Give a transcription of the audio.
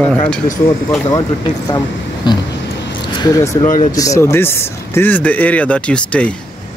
Country, so because I want to take some experience, knowledge. So this is the area that you stay.